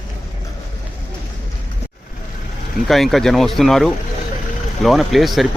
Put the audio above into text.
ఇంకా ఇంకా జనం వస్తున్నారు. లోన ప్లేస్.